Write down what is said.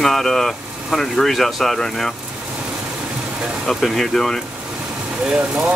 Not 100 degrees outside right now. Up in here doing it. Yeah, no.